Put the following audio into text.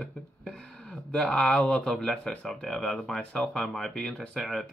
There are a lot of letters up there that myself I might be interested.